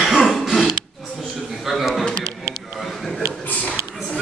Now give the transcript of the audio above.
În sfârșit, un cardinal Borghemont.